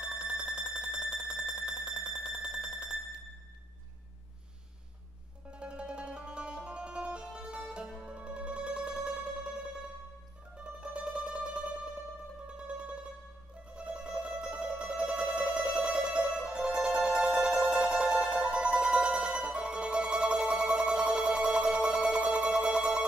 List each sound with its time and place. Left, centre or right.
0.0 s alarm clock: centre
5.5 s music: centre
10.8 s mandolin: centre
13.7 s music: centre